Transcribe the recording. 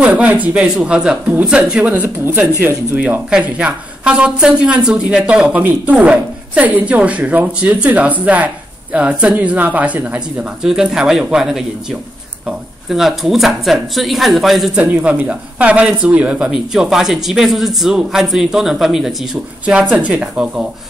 有关于棘贝素何者不正确？问的是不正确的，请注意哦。看选项，他说真菌和植物体内都有分泌。对，在研究史中，其实最早是在真菌身上发现的，还记得吗？就是跟台湾有关的那个研究哦，那个土长症是一开始发现是真菌分泌的，后来发现植物也会分泌，就发现棘贝素是植物和真菌都能分泌的激素，所以它正确打勾勾。